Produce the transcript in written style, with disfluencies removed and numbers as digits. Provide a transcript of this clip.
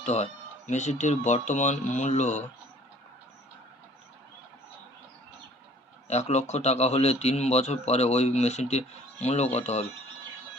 হয়। মেশিনটির বর্তমান মূল্য 1 লক্ষ টাকা হলে 3 বছর পরে ওই মেশিনটির মূল্য কত হবে?